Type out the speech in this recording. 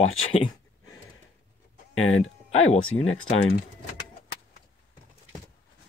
Watching. And I will see you next time.